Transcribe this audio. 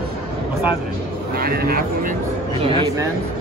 What size are they? 9.5 women's. So 8 men's.